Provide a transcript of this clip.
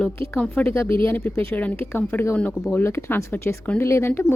కంఫర్ట్గా బిర్యానీ ప్రిపేర్ చేయడానికి కంఫర్ట్గా ఉన్న ఒక బౌల్లోకి ట్రాన్స్ఫర్ చేసుకోండి. లేదంటే